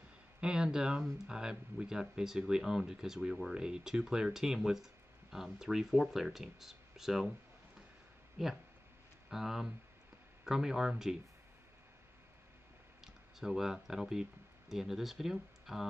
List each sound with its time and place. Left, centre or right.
0.4 s speech: centre
8.4 s speech: centre
13.0 s speech: centre